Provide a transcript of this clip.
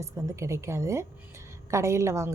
வந்து கிடைக்காது. கடையில் வாங்க.